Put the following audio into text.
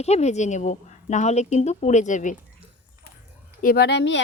ভেজে নেব, না হলে কিন্তু পুড়ে যাবে। এবারে আমি